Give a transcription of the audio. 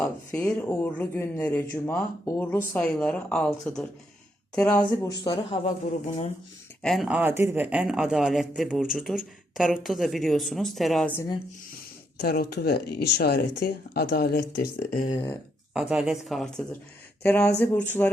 Safir, uğurlu günleri cuma, uğurlu sayıları 6'dır. Terazi burçları hava grubunun en adil ve en adaletli burcudur. Tarotta da biliyorsunuz terazinin tarotu ve işareti adalettir, adalet kartıdır. Terazi burçları.